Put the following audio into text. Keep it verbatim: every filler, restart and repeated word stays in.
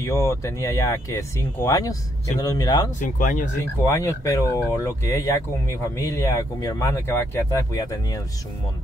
Yo tenía ya que cinco años que no los mirábamos. Cinco años, sí. Cinco años, pero lo que es ya con mi familia, con mi hermano que va aquí atrás, pues ya tenían un montón.